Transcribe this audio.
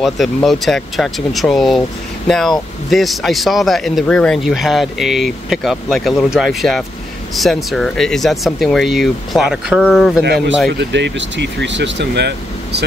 What the Motec traction control. Now, this, I saw that in the rear end you had a pickup, like a little drive shaft sensor. Is that something where you plot a curve and then like... That was for the Davis T3 system. That